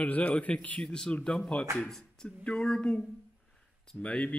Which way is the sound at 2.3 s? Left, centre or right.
Centre.